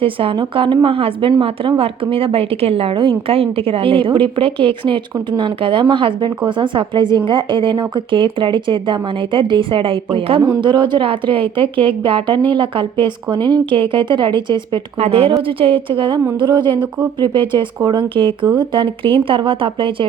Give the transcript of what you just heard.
చేశాను. కానీ మా హస్బెండ్ మాత్రం వర్క్ మీద బయటికి వెళ్ళాడు, ఇంకా ఇంటికి రాలేదు. నేను ఇప్పుడిప్పుడే కేక్స్ నేర్చుకుంటున్నాను కదా, మా హస్బెండ్ కోసం సర్ప్రైజింగ్ గా ఏదైనా ఒక కేక్ రెడీ చేద్దామని అయితే డిసైడ్ అయిపోయాను. ఇంకా ముందు రోజు రాత్రి అయితే కేక్ బ్యాటర్ ని ఇలా కలిపేసుకొని నేను కేక్ అయితే రెడీ చేసి పెట్టుకున్నాను. అదే రోజు చేయొచ్చు కదా, ముందు రోజు ఎందుకు ప్రిపేర్ చేసుకోవడం కేక్, దాని క్రీమ్ తర్వాత అప్లై.